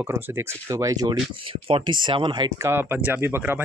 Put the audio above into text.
बकरों से देख सकते हो भाई जोड़ी 47 हाइट का पंजाबी बकरा भाई।